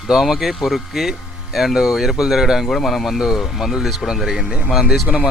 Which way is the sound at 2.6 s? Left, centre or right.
Centre.